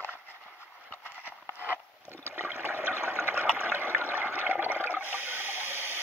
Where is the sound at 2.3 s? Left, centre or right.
Right.